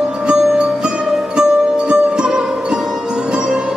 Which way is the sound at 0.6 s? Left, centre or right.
Right.